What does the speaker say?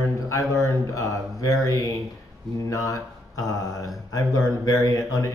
I learned very not. I've learned very